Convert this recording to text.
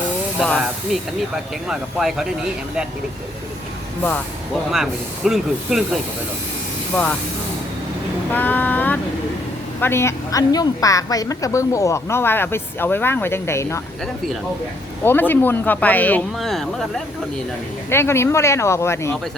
บ่ แล้วก็มีกันมีปลาเข็งน้อยก็ปล่อยเขาได้นี้ให้มันแล่นไปดิ บ่ บวกมากไปกลึงคือกลึงเคยเข้าไปเลย บ่ปาดบัดนี้อันยุ่มปากไว้มันก็เบิ่งบ่ออกเนาะว่าเอาไปวางไว้จังใดเนาะ แล้วจังซี่ล่ะ โอ้มันสิหมุนเข้าไป หลุมอ่ะมันก็แล่นเข้านี่แล้วนี่ แล่นเข้านี่มันบ่แล่นออกบ่บัดนี้ เอาไป